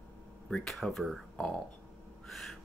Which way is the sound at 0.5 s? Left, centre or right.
Centre.